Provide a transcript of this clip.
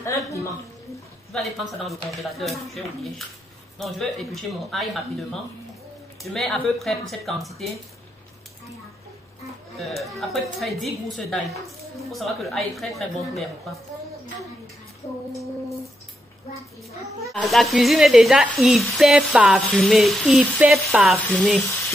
Un piment. Je vais aller prendre ça dans le congélateur. J'ai oublié. Donc, je vais éplucher mon ail rapidement. Je mets à peu près pour cette quantité, à peu près 10 gousses d'ail. Il faut savoir que le ail est très très bon pour les repas. La cuisine est déjà hyper parfumée, hyper parfumée.